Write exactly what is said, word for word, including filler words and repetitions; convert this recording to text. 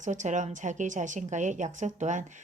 약속처럼 자기 자신과의 약속 또한.